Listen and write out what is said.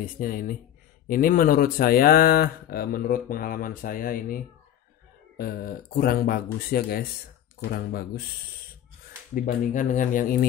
Ini menurut saya, menurut pengalaman saya ini kurang bagus ya guys, kurang bagus dibandingkan dengan yang ini.